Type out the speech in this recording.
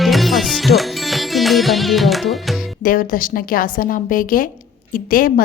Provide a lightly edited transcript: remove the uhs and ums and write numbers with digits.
First ಇಲ್ಲಿ ಬಂದಿರೋದು ದೇವ್ರ ದರ್ಶನಕ್ಕೆ ಹಾಸನಾಂಬೆಗೆ ಇದೇ.